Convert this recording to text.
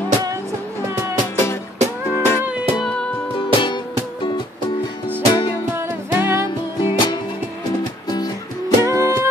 Talking about a family.